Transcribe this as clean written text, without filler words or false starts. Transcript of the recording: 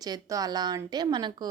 చేత్తో అలా అంటే మనకు.